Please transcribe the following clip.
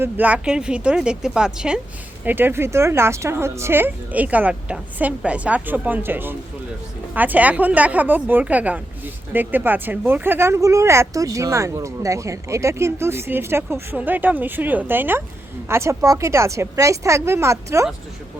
ব্ল্যাকের ভিতরে দেখতে পাচ্ছেন, এটার ভিতরে লাস্ট হচ্ছে এই কালারটা, সেম প্রাইস 850। আচ্ছা, এখন দেখাবো বোরকা গাউন। দেখতে পাচ্ছেন বোরখা গাউনগুলোর এত ডিমান্ড। দেখেন, এটা কিন্তু স্লিভসটা খুব সুন্দর, এটা মিশরীয়, তাই না? আচ্ছা, পকেট আছে, প্রাইস থাকবে মাত্র